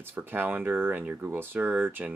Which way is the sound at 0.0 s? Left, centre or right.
Right.